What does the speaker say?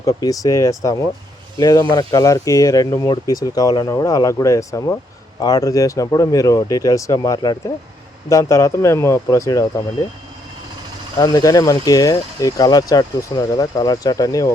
ఒక పీసే వేస్తాము. లేదా మన కలర్కి 2-3 పీసులు కావాలన్నా కూడా అలా కూడా వేస్తాము. ఆర్డర్ చేసినప్పుడు మీరు డీటెయిల్స్గా మాట్లాడితే దాని తర్వాత మేము ప్రొసీడ్ అవుతామండి. అందుకని మనకి ఈ కలర్ చార్ట్ చూస్తున్నారు కదా, కలర్ చార్ట్ అన్నీ.